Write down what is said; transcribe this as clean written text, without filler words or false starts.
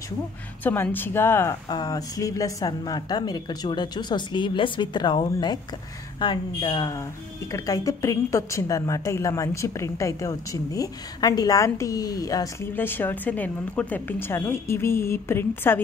So మంచిగా sleeveless అన్నమాట, మీరు ఇక్కడ చూడొచ్చు. So sleeveless with round neck and ఇక్కడికైతే ప్రింట్ వచ్చింది అనమాట. ఇలా మంచి ప్రింట్ అయితే వచ్చింది. అండ్ ఇలాంటి స్లీవ్లెస్ షర్ట్స్ నేను ముందు కూడా తెప్పించాను. ఇవి ప్రింట్స్ అవి.